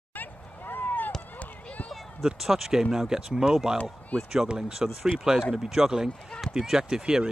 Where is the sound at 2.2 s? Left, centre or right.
Centre.